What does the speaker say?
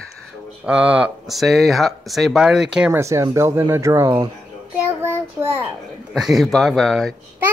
Say bye to the camera. Say I'm building a drone. Bye bye.